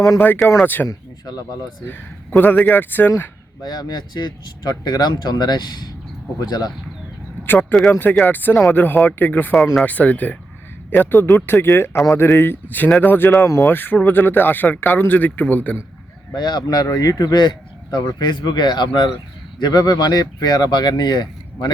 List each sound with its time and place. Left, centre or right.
0.4 s speech: left
0.9 s speech: left
2.3 s speech: left
3.6 s speech: left
7.4 s speech: left
16.3 s speech: left
19.5 s speech: left